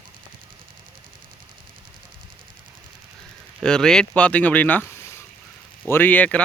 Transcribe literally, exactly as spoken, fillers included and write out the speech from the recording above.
Rate பார்த்திங்க அப்படின்னா ஒரு ஏக்கரா.